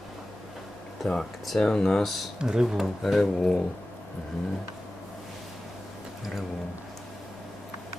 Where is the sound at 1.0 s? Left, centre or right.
Centre.